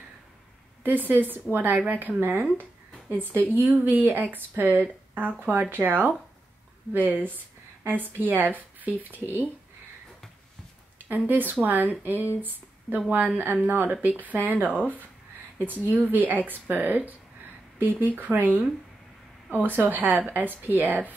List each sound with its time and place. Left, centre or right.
0.8 s speech: right
3.5 s speech: right
11.1 s speech: right